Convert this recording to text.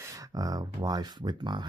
wife, with my